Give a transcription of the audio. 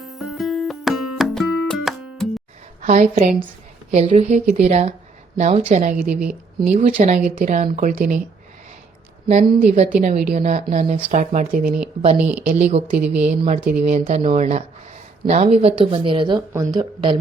Hi friends, ಎಲ್ಲರೂ ಹೇಗಿದ್ದೀರಾ? ನಾವು ಚೆನ್ನಾಗಿದ್ದೀವಿ, ನೀವು ಚೆನ್ನಾಗಿರ್ತೀರಾ ಅಂದ್ಕೊಳ್ತೀನಿ. ನಂದು ಇವತ್ತಿನ ವಿಡಿಯೋನ ನಾನು ಸ್ಟಾರ್ಟ್ ಮಾಡ್ತಿದ್ದೀನಿ. ಬನ್ನಿ, ಎಲ್ಲಿಗೆ ಹೋಗ್ತಿದ್ದೀವಿ, ಏನು ಮಾಡ್ತಿದ್ದೀವಿ ಅಂತ ನೋಡೋಣ. ನಾವಿವತ್ತು ಬಂದಿರೋದು ಒಂದು ಡಲ್.